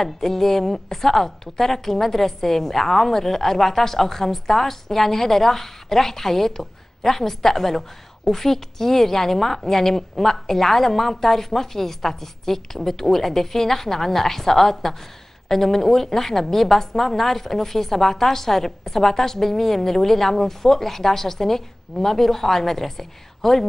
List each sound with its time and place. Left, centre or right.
0.0 s a woman's voice: centre